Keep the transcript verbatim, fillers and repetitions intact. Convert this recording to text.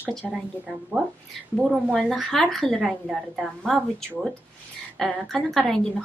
Boshqacha rangidan bor. Bu ro'molni har xil ranglaridan mavjud. Qanaqa rangini.